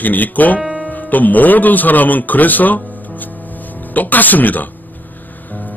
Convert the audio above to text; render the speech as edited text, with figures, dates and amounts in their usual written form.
있고 또 모든 사람은 그래서 똑같습니다.